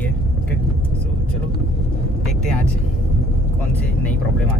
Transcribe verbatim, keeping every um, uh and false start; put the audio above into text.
है। Okay so चलो देखते हैं आज कौन सी नई प्रॉब्लम आती।